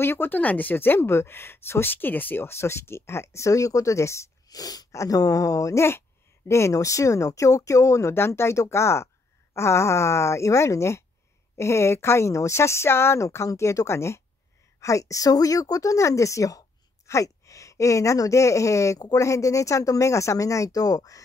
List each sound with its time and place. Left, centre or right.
0.0 s speech: left
4.5 s speech: left
5.9 s speech: left
14.8 s speech: left